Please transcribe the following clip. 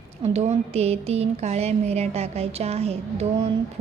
2 ते 3 काळ्या मिऱ्या टाकायच्या आहेत. 2.